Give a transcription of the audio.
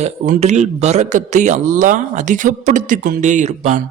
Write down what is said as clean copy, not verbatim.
ஒன்றில் பரக்கத்தை அல்லாஹ் அதிகப்படுத்தி கொண்டே இருப்பான்.